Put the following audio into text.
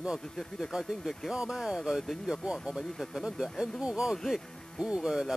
Du circuit de karting de Grand-Mère, Denis Lecourt en compagnie cette semaine de Andrew Roger pour la